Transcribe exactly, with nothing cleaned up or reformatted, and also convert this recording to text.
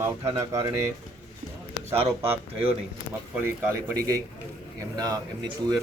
માવઠાના કારણે સારો પાક થયો નહીં, મગફળી કાળી પડી ગઈ, એમના એમની તુવેર.